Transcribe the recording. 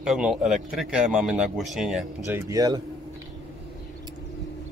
Pełną elektrykę, mamy nagłośnienie JBL.